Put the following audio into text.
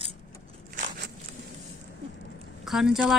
Karıncalar.